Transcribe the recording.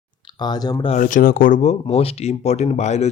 আজ আমরা আলোচনা করব most important biology.